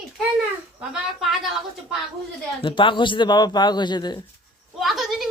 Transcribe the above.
বাবা, আমার পা জ্বালা করছে, পা ঘষে দে আগে। পা ঘষে দে বাবা, পা ঘষে দে। ও অত জিনিস।